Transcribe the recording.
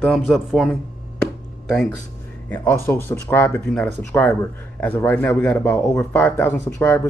Thumbs up for me. Thanks. And also subscribe if you're not a subscriber. As of right now, we got about over 5,000 subscribers.